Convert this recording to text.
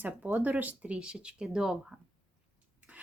Ця подорож трішечки довга.